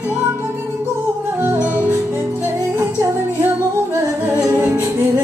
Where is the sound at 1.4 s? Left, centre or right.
Right.